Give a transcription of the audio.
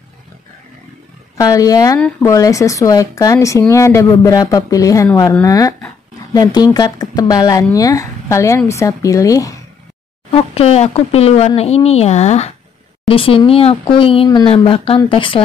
Kalian boleh sesuaikan, di sini ada beberapa pilihan warna dan tingkat ketebalannya kalian bisa pilih. Oke, aku pilih warna ini ya. Di sini aku ingin menambahkan teks.